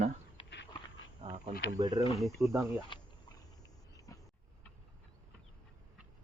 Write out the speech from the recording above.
కొంచెం బెటర్ ఉంది, చూద్దాం ఇక.